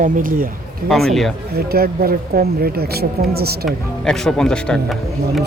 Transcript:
পামেলিয়া, ঠিক আছে? পামেলিয়া। এটা একবারে কম রেট, 150 টাকা। 150 টাকা। মানুষ।